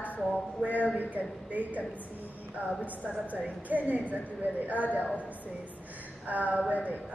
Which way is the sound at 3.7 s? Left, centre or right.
Right.